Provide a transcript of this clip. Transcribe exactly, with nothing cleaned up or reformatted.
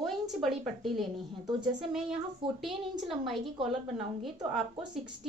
Inch बड़ी पट्टी लेनी है। तो जैसे मैं यहाँ चौदह इंच लंबाई की कॉलर बनाऊंगी तो आपको साठ।